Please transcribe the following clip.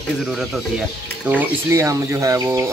की ज़रूरत होती है, तो इसलिए हम जो है वो।